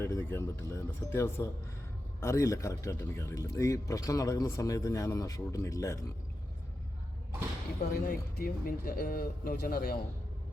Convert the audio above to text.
നിൽക്കാൻ പറ്റില്ല. അതിന്റെ സത്യാവസ്ഥ അറിയില്ല, കറക്റ്റായിട്ട് എനിക്കറിയില്ല. ഈ പ്രശ്നം നടക്കുന്ന സമയത്ത് ഞാനന്ന് ആ ഷൂട്ടിനില്ലായിരുന്നു. ഈ പറയുന്ന വ്യക്തിയും നോബിചേട്ടനെ അറിയാമോ?